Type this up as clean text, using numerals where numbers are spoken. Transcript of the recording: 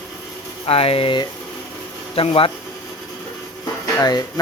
ไอ จังหวัด ไอ้